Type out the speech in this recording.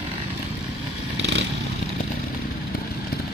(no speech)